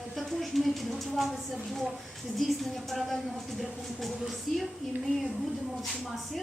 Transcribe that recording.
Також ми підготувалися до здійснення паралельного підрахунку голосів, і ми будемо всіма силами.